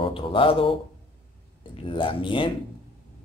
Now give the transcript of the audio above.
Otro lado, la miel.